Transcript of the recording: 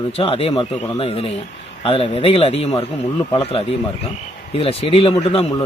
இருந்துச்சோ அதே மருத்துவ குணம் தான் இதுலேயும். அதில் விதைகள் அதிகமாக இருக்கும், முள் பழத்தில் அதிகமாக இருக்கும். இதில் செடியில் மட்டும்தான் முள்.